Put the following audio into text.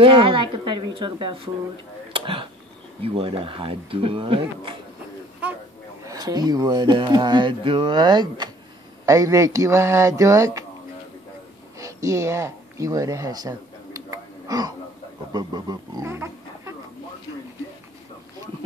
Yeah, I like it better when you talk about food. You want a hot dog? You want a hot dog? I make you a hot dog? Yeah, you want to have some?